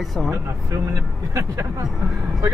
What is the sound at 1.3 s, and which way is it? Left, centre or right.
Speech, right.